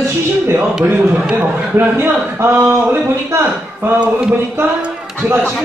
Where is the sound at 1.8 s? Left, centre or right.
Right.